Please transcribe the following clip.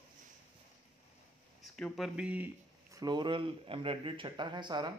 इसके ऊपर भी फ्लोरल एम्ब्रॉयडरी छट्टा है सारा।